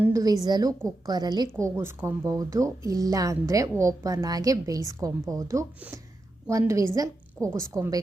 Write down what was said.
ಒಂದು ವಿಸಲು ಕುಕ್ಕರಲ್ಲಿ ಕೂಗಿಸ್ಕೊಬೋದು, ಇಲ್ಲ ಅಂದರೆ ಓಪನ್ ಆಗಿ ಬೇಯಿಸ್ಕೊಬೋದು. ಒಂದು ವಿಸಲ್ ಕೂಗಿಸ್ಕೊಬೇಕು.